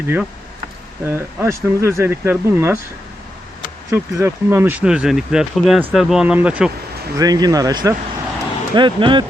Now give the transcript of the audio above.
Gidiyor. Açtığımız özellikler bunlar. Çok güzel kullanışlı özellikler. Fluence'ler bu anlamda çok zengin araçlar. Evet Mehmet.